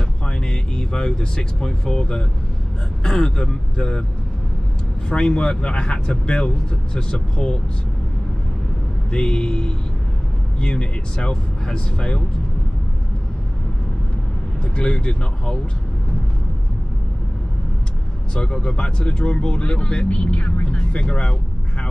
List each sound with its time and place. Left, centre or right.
0.4 s speech: left
5.1 s speech: left
9.1 s speech: left
14.6 s speech: left
18.3 s speech: left